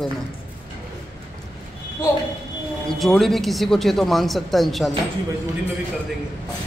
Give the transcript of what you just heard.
ये जोड़ी भी किसी को चाहिए तो मांग सकता है इंशाल्लाह। जी भाई, जोड़ी में भी कर देंगे।